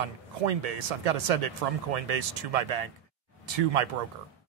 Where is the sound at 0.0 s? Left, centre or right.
Right.